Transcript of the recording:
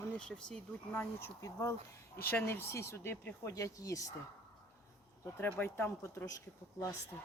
Вони ще всі йдуть на ніч у підвал і ще не всі сюди приходять їсти. То треба й там потрошки покласти.